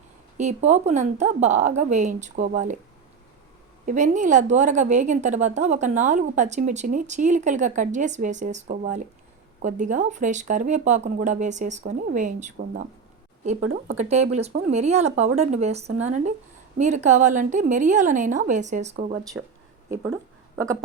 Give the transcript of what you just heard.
ఈ పోపునంతా బాగా వేయించుకోవాలి. ఇవన్నీ ఇలా దోరగా వేగిన తర్వాత ఒక 4 పచ్చిమిర్చిని చీలికలుగా కట్ చేసి వేసేసుకోవాలి. కొద్దిగా ఫ్రెష్ కరివేపాకును కూడా వేసేసుకొని వేయించుకుందాం. ఇప్పుడు ఒక టేబుల్ స్పూన్ మిరియాల పౌడర్ని వేస్తున్నానండి. మీరు కావాలంటే మిరియాలనైనా వేసేసుకోవచ్చు. ఇప్పుడు ఒక